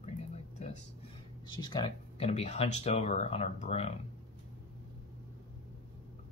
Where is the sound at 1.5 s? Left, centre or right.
Centre.